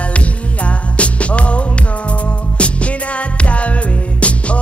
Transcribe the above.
Linger. Oh no, me not tarry.